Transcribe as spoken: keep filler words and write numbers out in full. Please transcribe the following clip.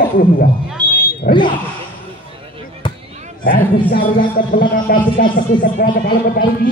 Dua puluh dua. Rian. Servisnya Rian ke belakang masih Sakti Sempurna kembali kembali.